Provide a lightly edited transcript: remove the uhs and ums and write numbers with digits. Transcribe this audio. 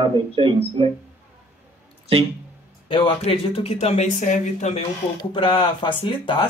É isso, né? Sim. Eu acredito que também serve também um pouco para facilitar.